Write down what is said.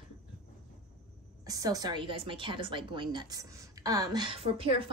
So sorry, you guys, my cat is like going nuts. For purifying.